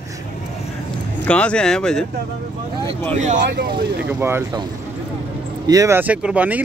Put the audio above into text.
कहाँ से आए हैं भाई? इकबाल टाउन। ये वैसे कुर्बानी।